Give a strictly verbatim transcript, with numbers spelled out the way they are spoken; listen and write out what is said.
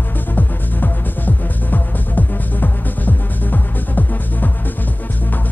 (no speech)